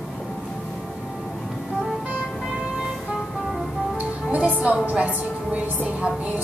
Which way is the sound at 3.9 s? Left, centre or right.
Right.